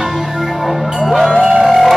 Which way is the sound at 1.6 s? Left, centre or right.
Centre.